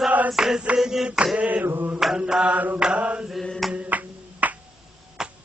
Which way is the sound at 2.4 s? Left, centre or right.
Right.